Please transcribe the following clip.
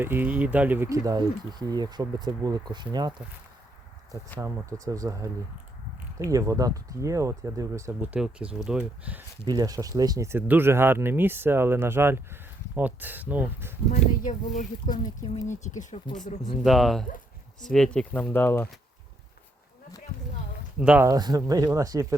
І далі викидають їх. І якщо б це були кошенята, так само, то це взагалі. Та є вода тут є, от я дивлюся, бутилки з водою біля шашличниці. Дуже гарне місце, але, на жаль, от, ну, У мене є вологі корм, який мені тільки що подруга. Да, Світік нам дала. Вона прям знала. Да, вона ще й.